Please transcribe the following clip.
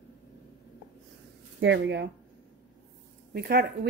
There we go. We